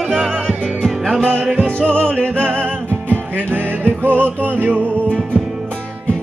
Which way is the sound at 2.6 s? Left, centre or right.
Right.